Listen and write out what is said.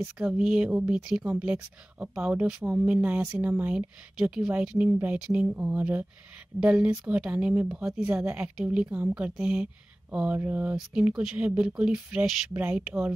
इसका VAO B3 complex और powder form में नायासिनामाइड, जो कि वाइटनिंग, ब्राइटनिंग और डलनेस को हटाने में बहुत ही ज़्यादा एक्टिवली काम करते हैं और स्किन को जो है बिल्कुल ही फ्रेश, ब्राइट और